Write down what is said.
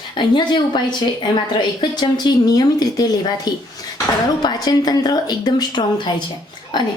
અહીંયા જે ઉપાય છે એ માત્ર એક જ ચમચી નિયમિત રીતે લેવાથી તમારું પાચન તંત્ર એકદમ સ્ટ્રોંગ થાય છે અને